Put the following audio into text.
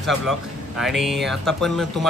Blog. आणि आता पण तुम्हाला.